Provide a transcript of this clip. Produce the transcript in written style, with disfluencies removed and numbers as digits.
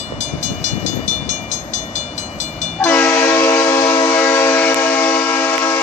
(no speech)